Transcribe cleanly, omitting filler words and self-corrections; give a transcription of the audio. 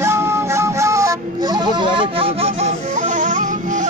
الربع.